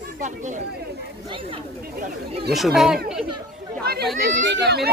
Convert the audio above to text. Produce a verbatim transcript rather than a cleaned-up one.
What's your name? My name is Lamina.